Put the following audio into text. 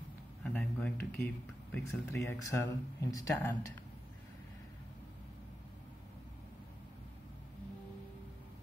And I'm going to keep Pixel 3 XL in stand.